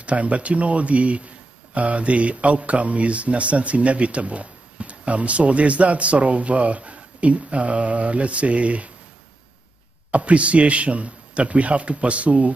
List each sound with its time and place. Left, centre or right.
0.0 s a man's voice: right
10.1 s a man's voice: right